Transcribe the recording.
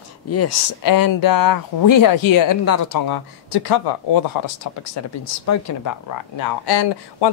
Yes, and we are here in Rarotonga to cover all the hottest topics that have been spoken about right now. And one